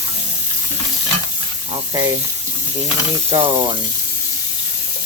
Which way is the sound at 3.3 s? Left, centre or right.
Centre.